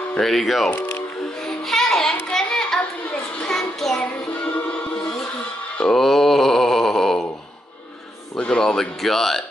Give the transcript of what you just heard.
Ready, go. Hello, I'm going to open this pumpkin. Oh, look at all the gut.